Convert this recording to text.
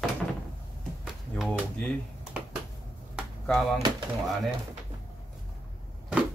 여기 까만 콩 안에.